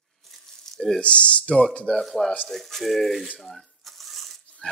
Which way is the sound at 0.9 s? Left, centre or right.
Left.